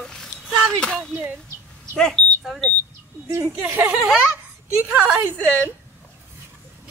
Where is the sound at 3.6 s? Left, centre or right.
Right.